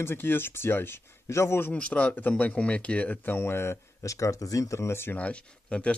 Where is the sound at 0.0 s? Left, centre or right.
Left.